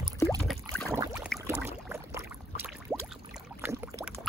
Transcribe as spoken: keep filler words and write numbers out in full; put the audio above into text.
(no speech)